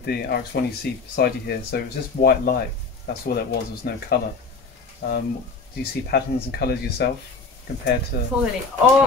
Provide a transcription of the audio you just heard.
The RX1 you see beside you here, so it was just white light. That's all it was, there was no colour. Do you see patterns and colours yourself compared to... Totally.